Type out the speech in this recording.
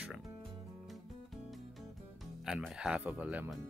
Shrimp and my half of a lemon.